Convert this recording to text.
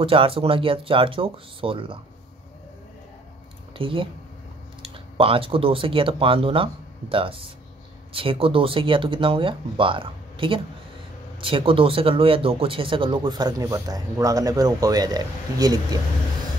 को 4 से गुणा किया तो 4 चौक 16, ठीक है। 5 को 2 से किया तो 5 दूना 10, 6 को 2 से किया तो कितना हो गया 12, ठीक है ना। 6 को 2 से कर लो या 2 को 6 से कर लो, कोई फ़र्क नहीं पड़ता है, गुणा करने पर वो आ जाएगा। तो ये लिख दिया।